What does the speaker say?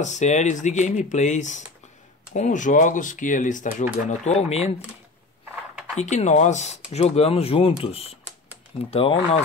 Séries de gameplays com os jogos que ele está jogando atualmente e que nós jogamos juntos. Então nós